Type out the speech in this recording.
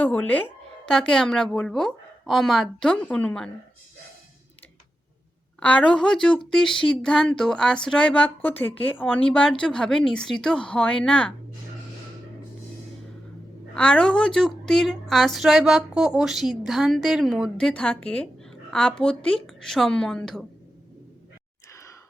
হলে তাকে আমরা বলবো অমাধ্যম অনুমান। আরোহ যুক্তির সিদ্ধান্ত আশ্রয় বাক্য থেকে অনিবার্যভাবে নিঃসৃত হয় না। আরোহ যুক্তির আশ্রয়বাক্য ও সিদ্ধান্তের মধ্যে থাকে আপতিক সম্বন্ধ।